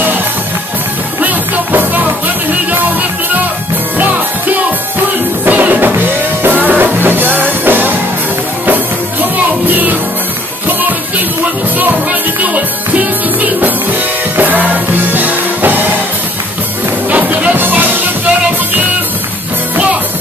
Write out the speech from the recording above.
Real simple song. Let me hear y'all lift it up. 1, 2, 3, sing. Come on, kids. Come on and sing it with me. Show them how you do it. Here's the secret. Now, can everybody lift that up again? 1,